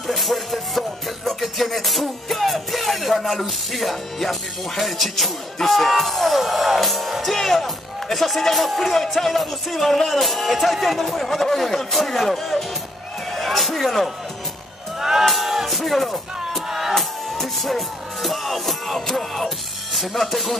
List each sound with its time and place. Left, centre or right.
0.0 s music: centre
6.4 s music: centre
6.8 s music: centre
11.1 s music: centre
15.0 s music: centre
15.2 s music: centre
16.6 s music: centre
16.9 s music: centre
19.9 s music: centre